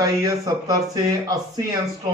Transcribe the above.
है 70 से 80 एंगस्ट्रॉम।